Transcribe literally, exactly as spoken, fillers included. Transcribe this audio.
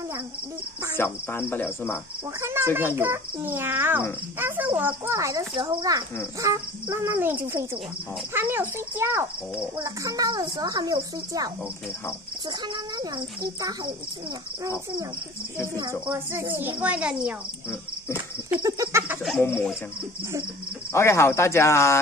两粒蛋。小蛋不了是吗？我看到那个鸟，嗯、但是我过来的时候啊，嗯、它慢慢的已经飞走了，哦、它没有睡觉。哦。我看到的时候还没有睡觉。 OK，好。只看到那两粒蛋，还有一只鸟，那一只鸟是飞走。我是奇怪的鸟。嗯。么么这样。OK，好，大家。